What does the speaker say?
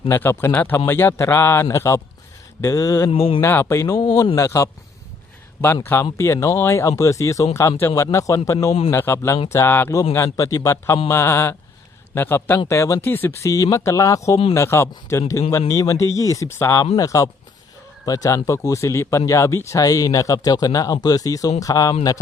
นะครับคณะธรรมยาตรานะครับ เดินมุ่งหน้าไปโน่นนะครับ บ้านขามเปี้ยน้อยอำเภอศรีสงครามจังหวัดนครพนมนะครับ หลังจากร่วมงานปฏิบัติธรรมมานะครับ ตั้งแต่วันที่ 14 มกราคมนะครับ จนถึงวันนี้วันที่ 23 นะครับ พระอาจารย์พระครูสิริปัญญาวิชัยนะครับ เจ้าคณะอำเภอศรีสงครามนะ